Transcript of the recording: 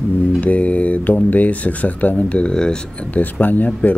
De dónde es exactamente de España, pero.